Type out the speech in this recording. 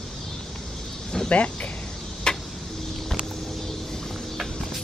The back.